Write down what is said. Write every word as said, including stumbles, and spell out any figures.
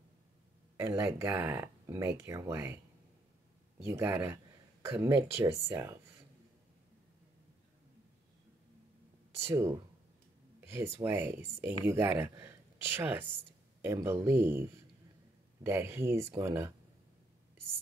And let God make your way. You gotta commit yourself to his ways, and you gotta trust and believe that he's gonna